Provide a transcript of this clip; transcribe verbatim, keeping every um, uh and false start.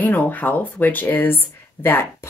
Anal health, which is that